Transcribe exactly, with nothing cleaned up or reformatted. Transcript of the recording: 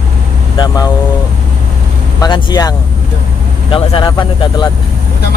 Kita mau makan siang. Kalau sarapan udah telat.